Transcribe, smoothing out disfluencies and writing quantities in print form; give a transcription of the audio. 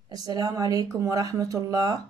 السلام عليكم ورحمة الله.